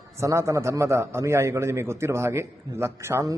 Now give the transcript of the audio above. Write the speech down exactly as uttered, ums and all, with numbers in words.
ಸನಾತನ ಧರ್ಮದ ಅನುಯಾಯಿಗಳು ನಿಮಗೆ ಗೊತ್ತಿರುವ ಹಾಗೆ ಲಕ್ಷಾಂತರ.